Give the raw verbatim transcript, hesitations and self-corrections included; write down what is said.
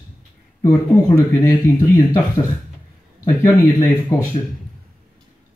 Door het ongeluk in negentien drieëntachtig dat Jannie het leven kostte.